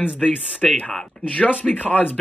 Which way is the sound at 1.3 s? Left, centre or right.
Left.